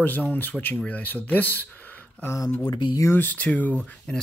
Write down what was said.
Zone switching relay. So this would be used to, in a